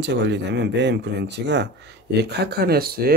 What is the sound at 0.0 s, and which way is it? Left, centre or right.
Speech, right.